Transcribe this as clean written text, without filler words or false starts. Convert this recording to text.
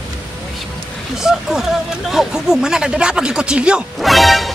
Isko. Hubong man na, nagdada pa ki kutsilyo.